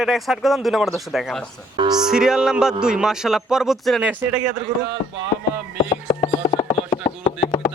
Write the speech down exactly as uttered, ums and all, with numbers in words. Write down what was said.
এটা এক সাইড করলাম, দুই নম্বর দর্শক দেখেন আমরা। আচ্ছা। সিরিয়াল নাম্বার দুই, মাশাআল্লাহ, পরবর্তী যেটা নিয়ে আসছে এটা কি জাতের গরু? বাহামা মিক্স, দর্শক দশটা গরু দেখবি।